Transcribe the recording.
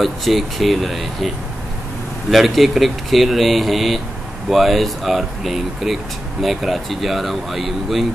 बच्चे खेल रहे हैं। लड़के क्रिकेट खेल रहे हैं। Boys are playing cricket. मैं कराची जा रहा हूँ। I am going.